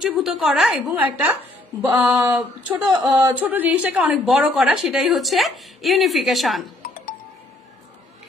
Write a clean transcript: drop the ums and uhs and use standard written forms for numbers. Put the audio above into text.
একত্রীভূত করা এবং একটা ছোট ছোট জিনিসটাকে অনেক বড় করা, সেটাই হচ্ছে ইউনিফিকেশন।